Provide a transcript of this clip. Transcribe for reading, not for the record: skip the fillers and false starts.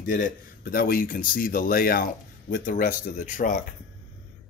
Did it, but that way you can see the layout with the rest of the truck.